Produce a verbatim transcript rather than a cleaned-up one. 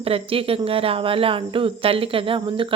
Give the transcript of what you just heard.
ప్రత్యేకంగా రావాలా అంటూ తల్లి కదా ముందు.